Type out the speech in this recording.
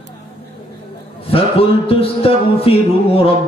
ফাকুলতু আস্তাগফিরু।